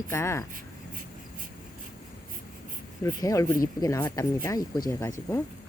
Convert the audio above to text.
그러니까 이렇게 얼굴이 이쁘게 나왔답니다. 이꼬지 해가지고.